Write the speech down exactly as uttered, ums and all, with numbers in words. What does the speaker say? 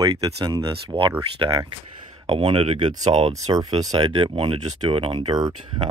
Weight that's in this water stack. I wanted a good solid surface. I didn't want to just do it on dirt.